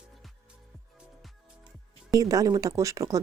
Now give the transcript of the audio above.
І далі ми також прокладаємо.